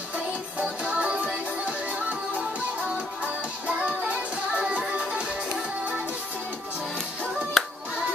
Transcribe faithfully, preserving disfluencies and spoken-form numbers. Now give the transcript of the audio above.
Faithful, don't wait for long. We all are love and trust. So hard to see just who you are.